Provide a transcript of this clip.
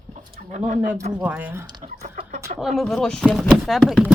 Воно не буває. Але ми вирощуємо для себе і.